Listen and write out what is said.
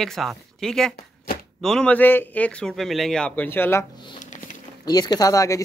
एक साथ, ठीक है। दोनों मज़े एक सूट पे मिलेंगे आपको इंशाल्लाह। ये इसके साथ आ गया जी।